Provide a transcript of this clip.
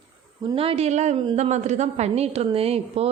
முன்னாடியெல்லாம் இந்த மாதிரி தான் பண்ணிகிட்டு இருந்தேன். இப்போது